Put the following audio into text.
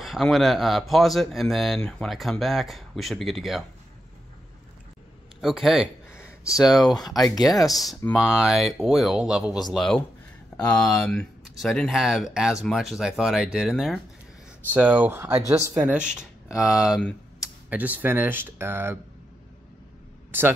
I'm gonna pause it, and then when I come back, we should be good to go. Okay, so I guess my oil level was low. So I didn't have as much as I thought I did in there. So I just finished sucking.